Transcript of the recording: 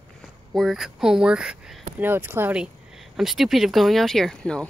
Work, homework. I know it's cloudy. I'm stupid of going out here. No.